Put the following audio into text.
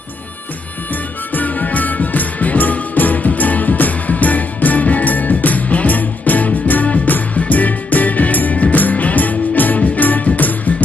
(no speech)